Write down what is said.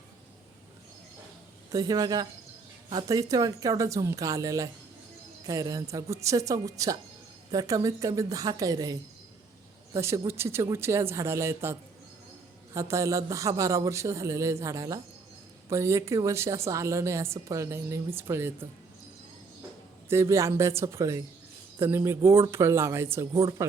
तर हे बघा, आता इथे बघा केवढा झुमका आलेला आहे कैऱ्यांचा, गुच्छाचा गुच्छा. त्या कमीत कमी 10 कैऱ्या आहे. तसे गुच्छीचे गुच्छे या झाडाला येतात. आता याला 10-12 वर्ष झालेलं आहे झाडाला, पण एकही वर्ष असं आलं नाही, असं फळ नाही, नेहमीच फळ येतं. ते बी आंब्याचं फळ आहे. तर नेहमी गोड फळ लावायचं, गोड फळ.